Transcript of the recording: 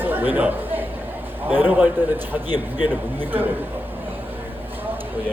왜냐? 내려갈 때는 자기의 무게를 못 느끼거든.